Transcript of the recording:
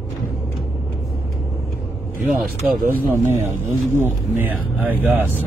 Ima šta odozdo, ne, odozgo, ne, aj gasa.